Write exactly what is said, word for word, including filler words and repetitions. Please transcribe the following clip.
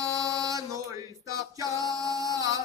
Noistapcha.